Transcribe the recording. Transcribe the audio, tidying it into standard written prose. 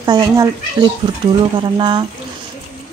Kayaknya libur dulu karena.